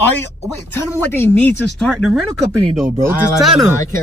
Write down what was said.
Wait, tell them what they need to start the rental company though, bro. Just tell them. I can't.